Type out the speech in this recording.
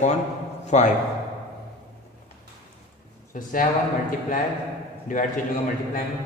Upon 5. So 7 multiply divide change होगा multiply में।